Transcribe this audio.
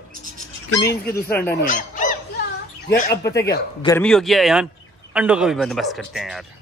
कि मीन्स के दूसरा अंडा नहीं आया यार। अब पता क्या, गर्मी हो गया यार, अंडों का भी बंदोबस्त करते हैं यार।